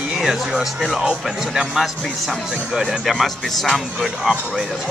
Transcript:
Years you are still open, so there must be something good and there must be some good operators.